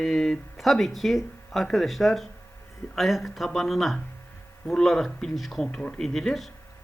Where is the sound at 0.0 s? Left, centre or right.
Centre.